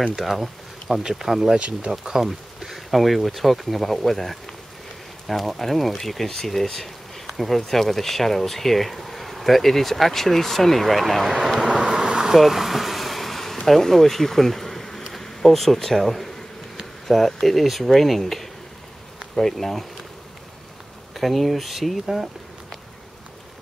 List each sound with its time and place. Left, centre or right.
0.3 s speech: centre
2.2 s a sound: centre
3.0 s speech: centre
11.9 s bee: right
12.4 s vehicle: centre
13.7 s speech: centre
21.1 s speech: centre
22.0 s speech: centre